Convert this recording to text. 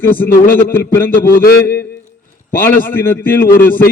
கிறிஸ்து இந்த உலகத்தில் பிறந்தபோது பாலஸ்தீனத்தில் ஒரு